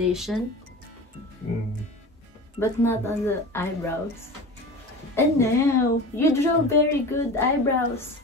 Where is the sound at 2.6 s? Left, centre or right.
Centre.